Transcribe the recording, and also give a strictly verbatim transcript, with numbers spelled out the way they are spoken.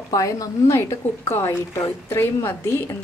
പപ്പായ നന്നായിട്ട് കുക്കായിട്ടോ, ഇത്രയും മതി.